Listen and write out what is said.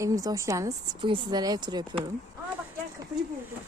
Evimize hoş geldiniz. Bugün sizlere ev turu yapıyorum. Aa bak gel kapıyı buldum.